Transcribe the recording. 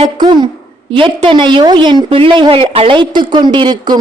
எனக்கும் எத்தனையோ என் பிள்ளைகள் அழைத்து கொண்டிருக்கும்.